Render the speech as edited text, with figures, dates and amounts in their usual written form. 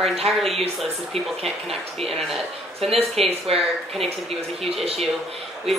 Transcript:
Are entirely useless if people can't connect to the internet. So in this case, where connectivity was a huge issue, we